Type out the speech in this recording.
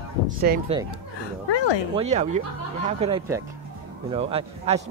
Same thing. You know. Really? Well, yeah. How could I pick? You know, I